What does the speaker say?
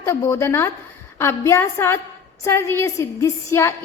బోధనాత్ అభ్యాసాత్సర్య సిద్ధిస్య.